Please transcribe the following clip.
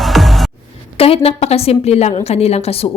Kahit napakasimple lang ang kanilang kasuotan.